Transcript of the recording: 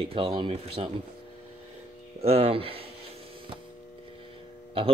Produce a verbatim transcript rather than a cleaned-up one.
Calling me for something. Um, I hope.